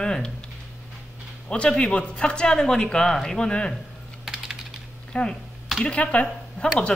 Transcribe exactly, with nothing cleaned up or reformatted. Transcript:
어차피 뭐 삭제하는 거니까 이거는 그냥 이렇게 할까요? 상관없잖아요.